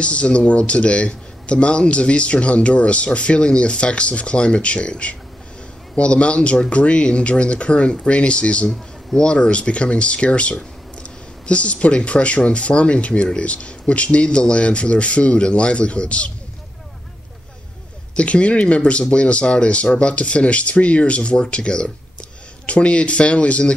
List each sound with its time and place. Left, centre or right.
0.0 s speech: left
18.1 s speech: left